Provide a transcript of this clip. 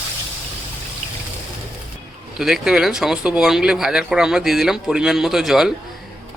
তো দেখতে পেলেন সমস্ত উপকরণগুলি ভাজার পর আমরা দিয়ে দিলাম পরিমাণ মতো জল।